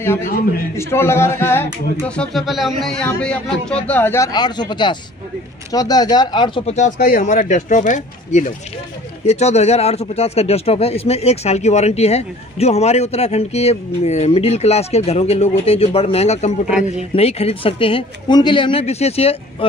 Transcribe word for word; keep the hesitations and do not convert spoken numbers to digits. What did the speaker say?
यहाँ पे स्टॉल लगा रखा है। तो सबसे पहले हमने यहाँ पे अपना चौदह हज़ार आठ सौ पचास चौदह हज़ार आठ सौ पचास का ये हमारा डेस्कटॉप है। ये लो, ये चौदह हज़ार आठ सौ पचास का डेस्कटॉप है। इसमें एक साल की वारंटी है। जो हमारे उत्तराखंड के मिडिल क्लास के घरों के लोग होते हैं, जो बड़ा महंगा कंप्यूटर नहीं खरीद सकते हैं, उनके लिए हमने विशेष ये।